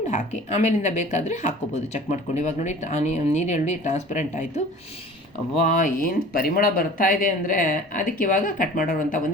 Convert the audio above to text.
ಹಾಕಿ. ಆಮೇಲಿಂದ ಬೇಕಾದರೆ ಹಾಕ್ಕೋಬೋದು ಚೆಕ್ ಮಾಡ್ಕೊಂಡು. ಇವಾಗ ನೋಡಿ, ನೀರುಳ್ಳಿ ಟ್ರಾನ್ಸ್ಪರೆಂಟ್ ಆಯಿತು. ವಾ, ಏನು ಪರಿಮಳ ಬರ್ತಾಯಿದೆ ಅಂದರೆ. ಅದಕ್ಕೆ ಇವಾಗ ಕಟ್ ಮಾಡಿರುವಂಥ ಒಂದು.